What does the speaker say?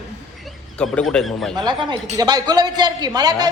कपडे कुठे आहेत मग माझे? मला काय माहिती, तुझ्या बायकोला विचार की, मला काय.